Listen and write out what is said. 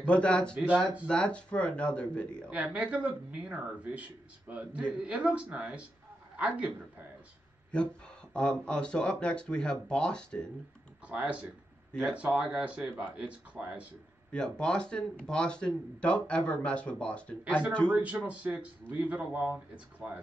But that's for another video. Yeah, make it look meaner or vicious. But it looks nice. I give it a pass. Yep. So up next we have Boston. Classic. Yeah. That's all I gotta say about it. It's classic. Yeah, Boston. Don't ever mess with Boston. It's an original six. Leave it alone. It's classic.